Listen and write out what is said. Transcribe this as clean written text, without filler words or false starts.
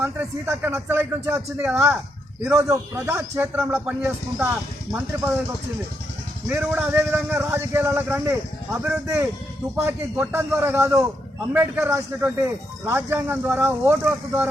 మంత్రి సీతక్క నక్సలైట్ నుంచే వచ్చింది కదా, ఈరోజు ప్రజాక్షేత్రంలో పనిచేసుకుంటా మంత్రి పదవికి వచ్చింది. మీరు కూడా అదేవిధంగా రాజకీయాలకు రండి. అభివృద్ధి తుపాకీ గొట్టం ద్వారా కాదు, అంబేద్కర్ రాసినటువంటి రాజ్యాంగం ద్వారా, ఓటు హక్కు ద్వారా.